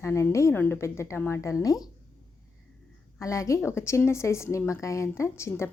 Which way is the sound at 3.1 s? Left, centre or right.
Left.